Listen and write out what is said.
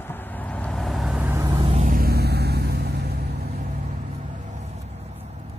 (no speech)